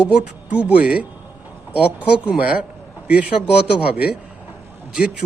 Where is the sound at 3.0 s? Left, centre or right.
Centre.